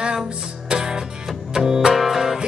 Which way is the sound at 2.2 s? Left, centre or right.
Centre.